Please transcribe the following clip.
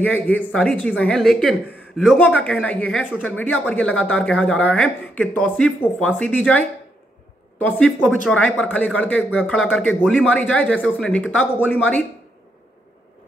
है, ये सारी चीजें हैं। लेकिन लोगों का कहना यह है, सोशल मीडिया पर यह लगातार कहा जा रहा है कि तौसीफ को फांसी दी जाए, तौसीफ को भी चौराहे पर खड़ा करके गोली मारी जाए, जैसे उसने निकिता को गोली मारी।